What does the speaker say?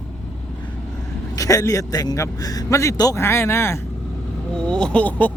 แค่เลียแต่งครับ มันสิตกหายนะ โอ้โห